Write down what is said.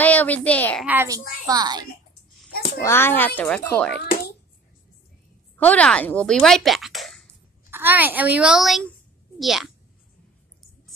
Way over there having fun. Well, I have to record. Hold on, we'll be right back. Alright, are we rolling? Yeah.